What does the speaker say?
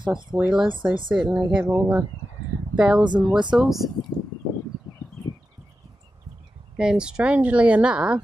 Fifth wheelers, they certainly have all the bells and whistles. And strangely enough,